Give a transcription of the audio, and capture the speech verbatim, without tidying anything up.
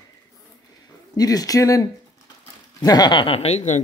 You just chilling? He's gonna.